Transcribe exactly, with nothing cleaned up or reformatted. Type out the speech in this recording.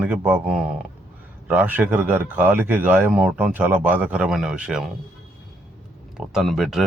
పాపం రాజశేఖర్ గారి కాలికి గాయం అవటం చాలా బాధాకరమైన విషయం. తను బెడ్.